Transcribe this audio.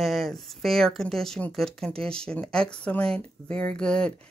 Fair condition, good condition, excellent, very good.